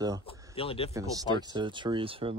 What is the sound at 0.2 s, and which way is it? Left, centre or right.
Speech, centre.